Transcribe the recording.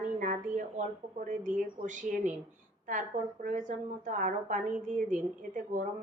না দিয়ে অল্প করে দিয়ে কষিয়ে নিন। তারপর প্রয়োজন মতো আরও পানি দিয়ে দিন। এতে গরম।